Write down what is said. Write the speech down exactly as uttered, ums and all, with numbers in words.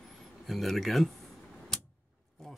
And then again, off.